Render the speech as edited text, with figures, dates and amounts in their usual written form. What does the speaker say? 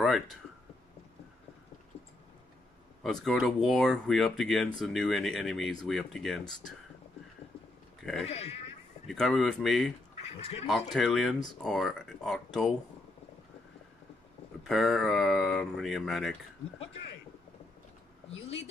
Right. Let's go to war. We up against the new enemies we up against. Okay. You coming with me? Octalians or Octo? Prepare, a medic.